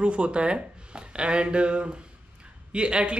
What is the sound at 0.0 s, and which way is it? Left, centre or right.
Speech, right.